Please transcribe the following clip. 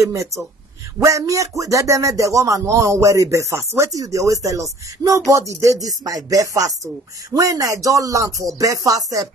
Meto. When me dede de woman no wear Belfast. Wetin you dey always tell us? Nobody did this my Belfast o. When I just land for Belfast.